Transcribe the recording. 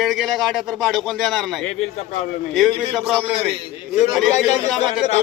गेल्या गाड्या तर भाडं कोण देणार नाही. बिलचा प्रॉब्लेम आहे. एव्ही बिलचा प्रॉब्लेम आहे. आणि फिरून जा म्हणतात.